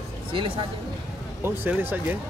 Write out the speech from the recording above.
Sele saja. Oh, sele saja.